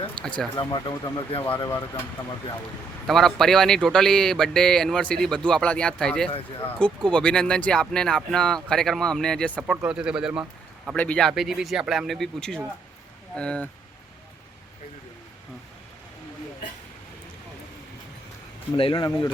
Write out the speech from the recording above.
એટલા માટે હું તમને ત્યાં વારે વારે તમારે ત્યાં આવું છું. તમારા પરિવારની totally birthday, anniversary બધું આપણા ત્યાં જ થાય છે. થાય છે, હા. ખૂબ ખૂબ અભિનંદન છે આપને અને આપના કાર્યક્રમમાં અમને જે સપોર્ટ કરો છો તે બદલમાં. આપણે બીજા આપેજી બી છે, આપણે એમને બી પૂછીશું. કહી દીધું. તમે લઈ લો ને એમની જોડે.